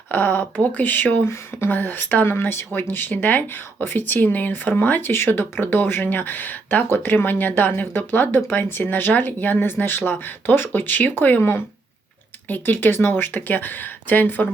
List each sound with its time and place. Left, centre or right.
0.1 s speech: left